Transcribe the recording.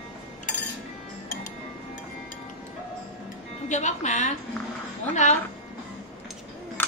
Không cho bóc mà. Ủa đâu?